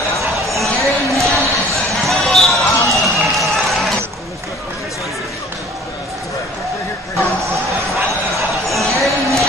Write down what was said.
Aaron Manish, mat 15. Aaron.